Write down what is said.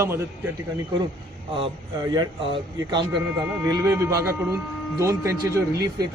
मदत त्या ठिकाणी करून हे काम करण्यात आलं. रेल्वे विभागाकडून दोन त्यांचे जो रिलीफ.